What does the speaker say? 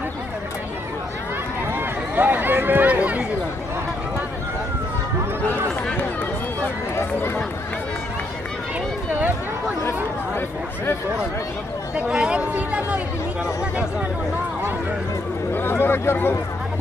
16 ήταν ο Δημήτρης όταν έγινε νονό.